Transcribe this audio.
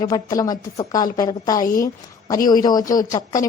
భర్తల మధ్య సుఖాలు పెరుగుతాయి. మరియు ఈరోజు చక్కని.